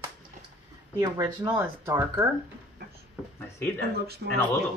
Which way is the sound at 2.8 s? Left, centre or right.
Right.